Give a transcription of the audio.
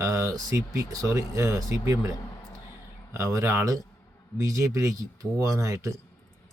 CPM-ലെ ഒരാൾ BJPയിലേക്ക് പോകാനായിട്ട്.